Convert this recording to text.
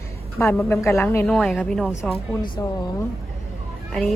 บ้านบอมแบมกะหลังน้อยๆค่ะพี่น้อง 2 คูณ 2 อันนี้